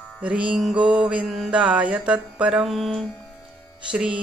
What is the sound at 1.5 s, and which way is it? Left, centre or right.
Music, centre.